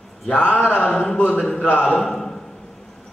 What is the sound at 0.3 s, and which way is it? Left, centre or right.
Speech, left.